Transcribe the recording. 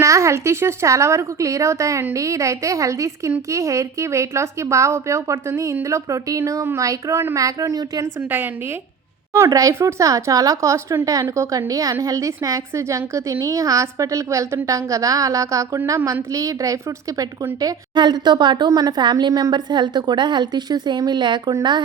నా health issues చాలా వరకు క్లియర్ అవుతాయండి. ఇదైతే హెల్తీ స్కిన్కి, హెయిర్కి, వెయిట్ లాస్కి బాగా ఉపయోగపడుతుంది. ఇందులో protein, micro and macro nutrients ఉంటాయండి. డ్రై ఫ్రూట్స్ చాలా కాస్ట్ ఉంటాయి అనుకోకండి. Unhealthy snacks, junk తిని హాస్పిటల్కి వెళ్తుంటాం కదా, అలా కాకుండా మంత్లీ డ్రై ఫ్రూట్స్కి పెట్టుకుంటే హెల్త్తో పాటు మన family members health కూడా హెల్త్ ఇష్యూస్ ఏమీ లేకుండా.